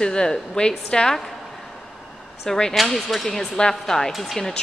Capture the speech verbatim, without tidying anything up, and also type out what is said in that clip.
To the weight stack. So right now he's working his left thigh. He's gonna